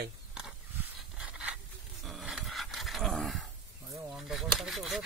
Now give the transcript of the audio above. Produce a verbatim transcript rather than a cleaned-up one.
অন্ধকার।